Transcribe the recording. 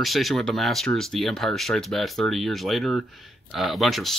Conversation with the Masters, The Empire Strikes Back 30 years later. A bunch of